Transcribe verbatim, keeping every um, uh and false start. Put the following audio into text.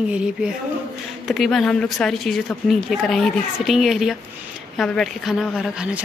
Area भी है। तकरीबन हम लोग सारी चीज़ें तो अपनी लेकर आए हैं। देख सिटिंग एरिया, यहाँ पर बैठ के खाना वगैरह खाना।